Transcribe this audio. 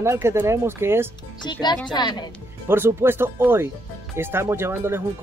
Canal que tenemos, que es Chicas Channel. Por supuesto, hoy estamos llevándoles un